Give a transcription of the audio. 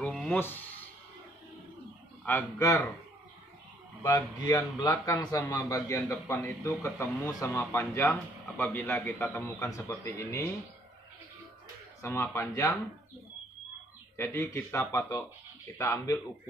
Rumus agar bagian belakang sama bagian depan itu ketemu sama panjang. Apabila kita temukan seperti ini sama panjang, jadi kita patok, kita ambil ukuran.